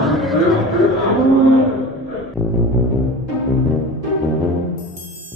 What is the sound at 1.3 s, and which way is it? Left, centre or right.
Cattle, right.